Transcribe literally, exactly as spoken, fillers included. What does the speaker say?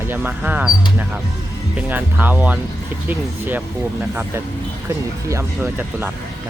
ยามาฮ่านะครับ เป็นงานถาวรทิดดิ้งชัยภูมินะครับ จะขึ้นอยู่ที่อำเภอจตุรัส